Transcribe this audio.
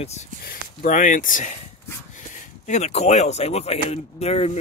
It's Bryant's. Look at the coils. They look like they're